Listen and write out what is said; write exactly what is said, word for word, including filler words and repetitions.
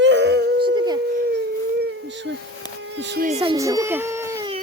Що таке? Пішли. Пішли. Сань, що таке?